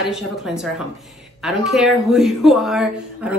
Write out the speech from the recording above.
You should have a cleanser at home. I don't care who you are. I don't